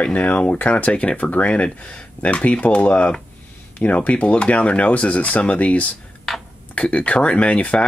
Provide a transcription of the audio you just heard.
Right now, and we're kind of taking it for granted, and people, you know, people look down their noses at some of these current manufacturers.